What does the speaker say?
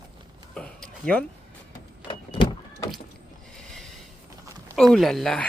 Yon. Oh la la.